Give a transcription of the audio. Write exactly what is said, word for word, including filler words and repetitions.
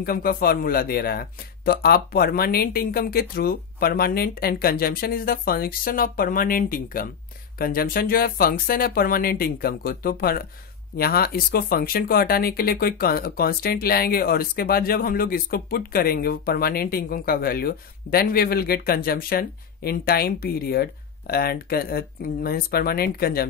Income का formula दे रहा है। तो आप परमानेंट इनकम के through, permanent and consumption is the function of permanent income, consumption जो है फंक्शन है परमानेंट इनकम को, तो पर, यहाँ इसको फंक्शन को हटाने के लिए कोई कांस्टेंट लाएंगे और उसके बाद जब हम लोग इसको पुट करेंगे परमानेंट इनकम का value, then we will get consumption in time period and means permanent consumption.